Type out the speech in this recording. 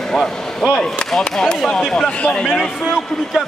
Ouais. Oh, on reprend, pas de déplacement, mets le feu au Kumikata.